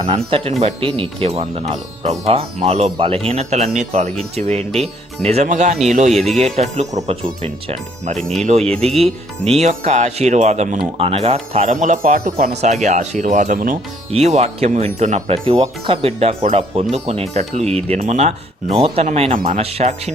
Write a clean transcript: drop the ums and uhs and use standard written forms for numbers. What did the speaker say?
అంతటిని బట్టి నీకే వందనాలు. ప్రభా, మాలో బలహీనతలన్నీ తొలగించి వేయండి. నిజముగా నీలో ఎదిగేటట్లు కృప చూపించండి. మరి నీలో ఎదిగి నీ యొక్క ఆశీర్వాదమును, అనగా తరముల పాటు కొనసాగే ఆశీర్వాదమును ఈ వాక్యము వింటున్న ప్రతి ఒక్క బిడ్డ కూడా పొందుకునేటట్లు ఈ దినమున నూతనమైన మనస్సాక్షిని.